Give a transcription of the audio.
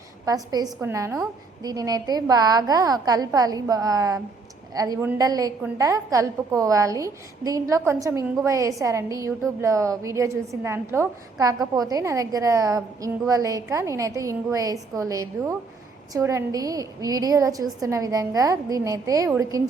పసుపు వేసుకున్నాను. దీనినైతే బాగా కలపాలి, అది ఉండలు లేకుండా కలుపుకోవాలి. దీంట్లో కొంచెం ఇంగువ వేసారండి యూట్యూబ్లో వీడియో చూసిన దాంట్లో. కాకపోతే నా దగ్గర ఇంగువ లేక నేనైతే ఇంగువ వేసుకోలేదు. చూడండి, వీడియోలో చూస్తున్న విధంగా దీన్ని అయితే ఉడికించు.